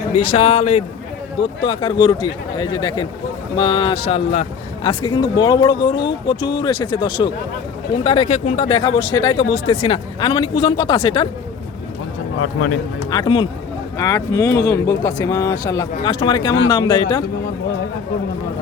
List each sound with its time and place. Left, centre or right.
0.3 s speech: left
12.4 s speech: left
13.1 s speech: centre